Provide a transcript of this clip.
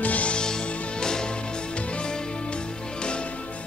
(no speech)